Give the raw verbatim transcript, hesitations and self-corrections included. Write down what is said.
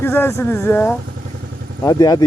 Güzelsiniz ya. Hadi hadi.